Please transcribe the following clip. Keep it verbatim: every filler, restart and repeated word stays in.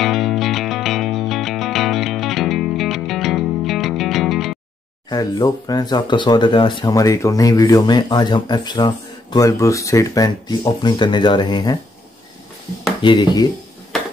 Hello friends, आपका स्वागत है आज हमारे एक और नई वीडियो में। आज हम अप्सरा twelve brush shade pen की ओपनिंग करने जा रहे हैं। ये देखिए।